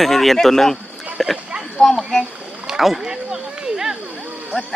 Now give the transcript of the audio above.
เรียนตัวหนึ่ง กองบักแกง เอ้า